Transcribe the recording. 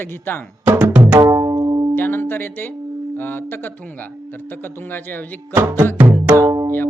घितांग. त्यानंतर येते तकथुंगा. तर तकथुंगाच्या ऐवजी कत घिंता या.